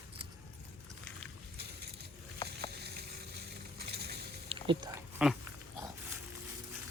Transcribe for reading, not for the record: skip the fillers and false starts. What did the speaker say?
ಇತ್ತು ಅಣ್ಣ.